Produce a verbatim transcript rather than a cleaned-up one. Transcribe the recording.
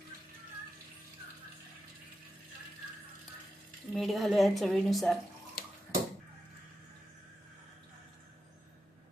मीठ घालूया चवीनुसार.